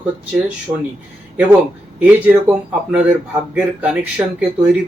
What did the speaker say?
হচ্ছে শনি, এবং এ যেরকম আপনাদের ভাগ্যের কানেকশনকে তৈরি